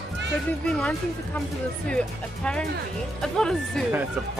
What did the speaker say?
But we've been wanting to come to the zoo. Apparently, it's not a zoo. It's a